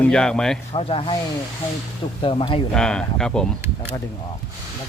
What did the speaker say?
ยากไหม เขาจะให้จุกเติมมาให้อยู่แล้วนะครับ ครับผม แล้วก็ดึงออกแล้ว